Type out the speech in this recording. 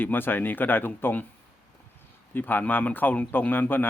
มาใส่นี่ก็ได้ตรงๆ ที่ผ่านมามันเข้าตรงๆนั้นเพื่อนนะ